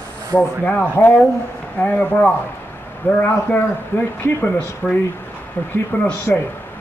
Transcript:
Both now home and abroad. They're out there, they're keeping us free, they're keeping us safe.